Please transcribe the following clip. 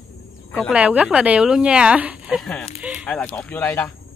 Cột lèo rất là đều luôn nha. Hay là cột vô đây ta.